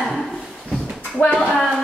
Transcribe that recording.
Well,